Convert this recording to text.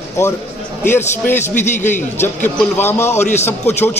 और air space भी दी गई, जबकि पुलवामा और ये सब कुछ हो।